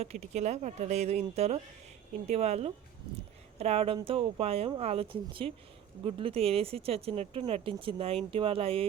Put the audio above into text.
కిటకిట పట్టలేదు. ఇంతలో ఇంటివాళ్ళు రావడంతో ఉపాయం ఆలోచించి గుడ్లు తేలేసి చచ్చినట్టు నటించింది. ఆ ఇంటివాళ్ళు అయ్యో!